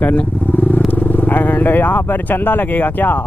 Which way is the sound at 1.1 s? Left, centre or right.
Left.